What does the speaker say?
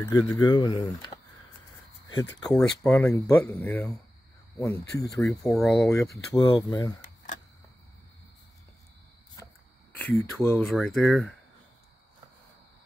You're good to go, and then hit the corresponding button, you know. 1, 2, 3, 4, all the way up to 12, man. Q12's right there.